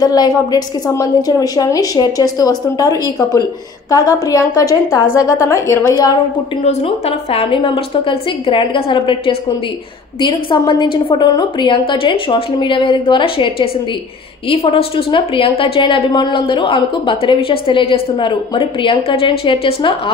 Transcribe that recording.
Life updates కి సంబంధించిన విషయాల్ని షేర్ చేస్తూ వస్తుంటారు ఈ కపుల్. కాగా ప్రియాంక జైన్ తాజాగా తన 26వ పుట్టినరోజును తన ఫ్యామిలీ మెంబర్స్తో కలిసి గ్రాండ్గా సెలబ్రేట్ చేసుకుంది. దీనికి సంబంధించిన ఫోటోలను ప్రియాంక జైన్ సోషల్ మీడియా వేదిక ద్వారా షేర్ చేసింది. ఈ ఫొటోస్ చూసిన ప్రియాంక జైన్ అభిమానులందరూ ఆమెకు బర్త్డే విషెస్ తెలియజేస్తున్నారు. మరి ప్రియాంక జైన్ షేర్ చేసిన ఆ